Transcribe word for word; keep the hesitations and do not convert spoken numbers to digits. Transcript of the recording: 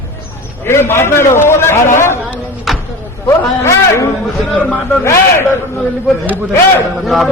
మాట్లాడు. మాట్లాడు. వెళ్ళిపోతే.